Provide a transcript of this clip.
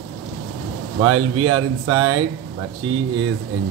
While we are inside, but she is